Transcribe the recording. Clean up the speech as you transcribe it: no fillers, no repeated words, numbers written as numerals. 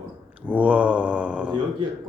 우와. 그래서 여기에.